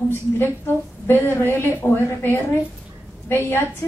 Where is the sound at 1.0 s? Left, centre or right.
Left.